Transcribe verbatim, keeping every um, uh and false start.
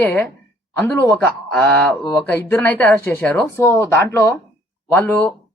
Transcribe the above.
అందులో ఒక ఆ, ఒక ఇద్దరినైతే అరెస్ట్ చేశారు. సో దాంట్లో వాళ్ళు.